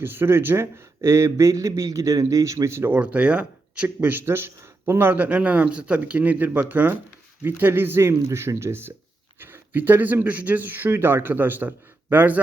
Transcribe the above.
Süreci belli bilgilerin değişmesiyle ortaya çıkmıştır. Bunlardan en önemlisi tabii ki nedir? Bakın, vitalizm düşüncesi. Vitalizm düşüncesi şuydu arkadaşlar.